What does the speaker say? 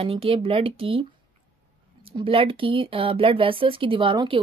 यानी कि blood vessels की दीवारों के।